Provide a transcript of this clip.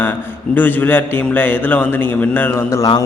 இண்டிவிஜுவலாக டீமில் எதில் வந்து நீங்கள் வின்னர் வந்து லாங்.